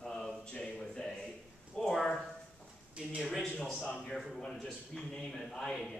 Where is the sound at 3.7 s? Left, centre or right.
Centre.